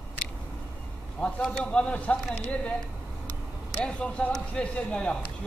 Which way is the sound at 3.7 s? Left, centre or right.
Centre.